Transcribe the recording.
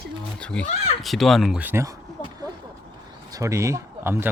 아, 저기 기도하는 곳이네요. 절이 암자.